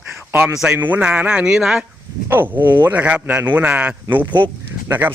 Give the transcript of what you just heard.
อ่อมใส่หนูนาหน้านี้นะ โอ้โหนะครับนะหนูนาหนูพุกนะครับ